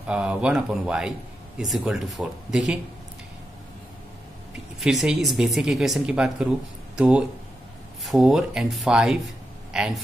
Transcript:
1 upon y is equal to 4। देखिए फिर से इस बेसिक इक्वेशन की बात करूँ तो 4 and 5 and।